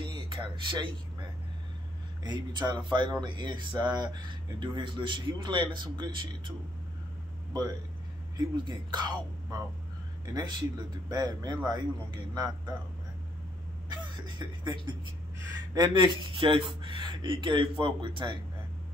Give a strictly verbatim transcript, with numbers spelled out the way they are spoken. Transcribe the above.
Chin kind of shaky, man. And he be trying to fight on the inside and do his little shit. He was landing some good shit too. But he was getting caught, bro. And that shit looked bad, man. Like he was gonna get knocked out, man. that nigga, that nigga can't, he can't fuck with Tank, man.